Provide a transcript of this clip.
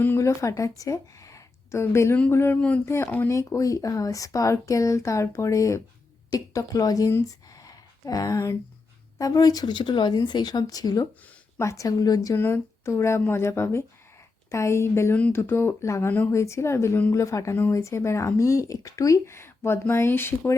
বেলুনগুলো ফাটাচ্ছে। তো বেলুনগুলোর মধ্যে অনেক ওই স্পার্কেল, তারপরে টিকটক লজেন্স, তারপর ওই ছোটো ছোটো লজেন্স এইসব ছিল বাচ্চাগুলোর জন্য, তো ওরা মজা পাবে, তাই বেলুন দুটো লাগানো হয়েছিল আর বেলুনগুলো ফাটানো হয়েছে। এবার আমি একটুই বদমাইশি করে।